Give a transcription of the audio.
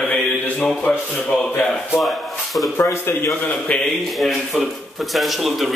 Renovated, there's no question about that. But for the price that you're gonna pay and for the potential of the